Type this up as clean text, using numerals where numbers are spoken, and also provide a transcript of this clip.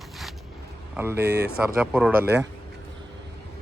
ಅಲ್ಲಿ ಸರ್ಜಾಪುರ ರೋಡಲ್ಲಿ.